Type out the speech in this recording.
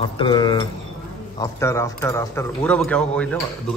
After after after after ಊರಬ್ಬಕ್ಕೆ ಯಾವಾಗ ಹೋಗಿದ್ದೆ?